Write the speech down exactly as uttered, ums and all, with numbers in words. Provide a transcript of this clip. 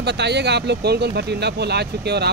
बताइएगा आप लोग कौन कौन भटिंडा फॉल आ चुके हैं और आप।